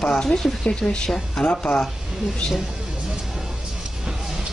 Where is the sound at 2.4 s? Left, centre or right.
Left.